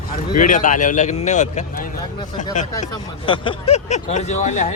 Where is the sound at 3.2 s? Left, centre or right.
Centre.